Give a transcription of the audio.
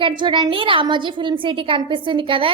ఇక్కడ చూడండి, Ramoji film city కనిపిస్తుంది కదా.